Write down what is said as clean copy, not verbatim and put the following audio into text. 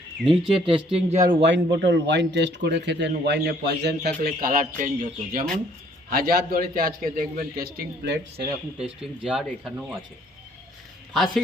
নিচে testing jar, wine bottle, wine test করে খেতেন। ওয়াইনে পয়জন থাকলে কালার চেঞ্জ হতো। যেমন হাজারদুয়ারিতে আজকে দেখবেন টেস্টিং প্লেট, সেরকম টেস্টিং জার এখানেও আছে। ফাঁসি।